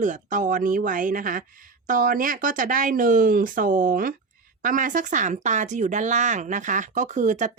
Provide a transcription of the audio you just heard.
เหลือตอนี้ไว้นะคะ ตอเนี้ยก็จะได้1 2ประมาณสัก3ตาจะอยู่ด้านล่างนะคะ ก็คือจะ